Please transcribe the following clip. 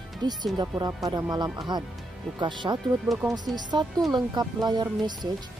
di Singapura pada malam Ahad. Uqasha turut berkongsi satu lengkap layar mesej.